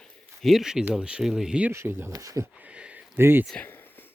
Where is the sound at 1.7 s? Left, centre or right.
Right.